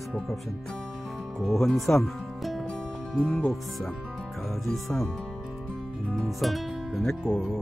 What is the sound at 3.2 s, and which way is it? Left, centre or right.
Speech, centre.